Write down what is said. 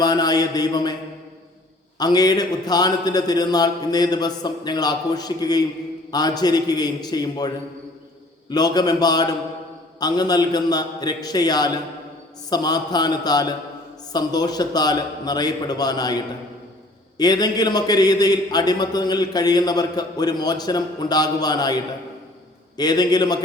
ദൈവമേ, അങ്ങയുടെ ഉത്ഥാനത്തിന്റെ തിരുനാൾ ഇന്നേ ദിവസം ഞങ്ങൾ ആഘോഷിക്കുകയും ആചരിക്കുകയും ചെയ്യുമ്പോൾ ലോകമെമ്പാടും അങ്ങ് നൽകുന്ന രക്ഷയാൽ, സമാധാനത്താൽ, സന്തോഷത്താൽ നിറയപ്പെടുവാനായിട്ട്, ഏതെങ്കിലുമൊക്കെ രീതിയിൽ അടിമത്തങ്ങളിൽ കഴിയുന്നവർക്ക് ഒരു മോചനം ഉണ്ടാകുവാനായിട്ട്, ഏതെങ്കിലുമൊക്കെ.